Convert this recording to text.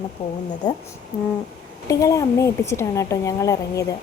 പോകുന്നത്. കുട്ടികളെ അമ്മയെ ഏൽപ്പിച്ചിട്ടാണ് കേട്ടോ ഞങ്ങൾ ഇറങ്ങിയത്.